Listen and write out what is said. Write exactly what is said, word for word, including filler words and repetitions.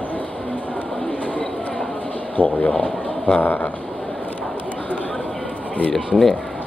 紅葉。ああ、いいですね。